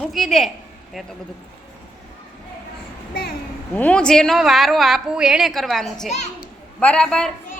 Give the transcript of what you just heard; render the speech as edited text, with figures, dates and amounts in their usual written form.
મૂકી દે તે તો બધું. હું જેનો વારો આપું એણે કરવાનું છે, બરાબર?